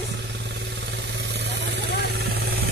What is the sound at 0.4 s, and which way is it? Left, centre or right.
Vehicle, right.